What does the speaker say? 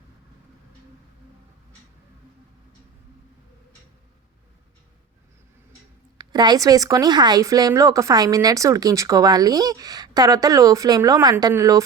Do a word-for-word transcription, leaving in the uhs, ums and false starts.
Rice వేసుకొని high ఫ్లేమ్లో ఒక ఫైవ్ మినిట్స్ ఉడికించుకోవాలి. తర్వాత లో ఫ్లేమ్లో మంటను లో.